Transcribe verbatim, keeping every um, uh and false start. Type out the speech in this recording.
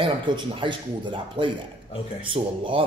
And I'm coaching the high school that I played at. Okay. So a lot.